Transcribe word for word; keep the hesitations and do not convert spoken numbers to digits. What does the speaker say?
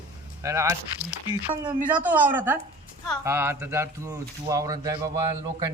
आणि आज इतकी मग मी जातो वावरात हा. हा. हा, आता जा तू, तू वावरात जाय बाबा लोकांनी.